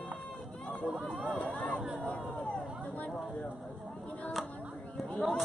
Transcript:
The one, you know, the one where you're.